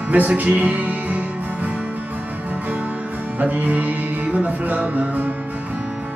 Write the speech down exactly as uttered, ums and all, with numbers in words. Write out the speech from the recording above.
Mais ce qui ranime ma flamme.